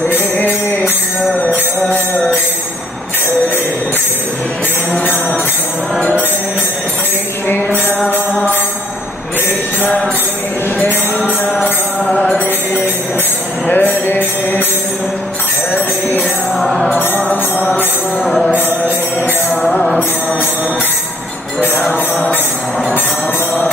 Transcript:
Hare Krishna, Krishna Krishna, Hare Hare, Hare Rama, Hare Rama, Rama.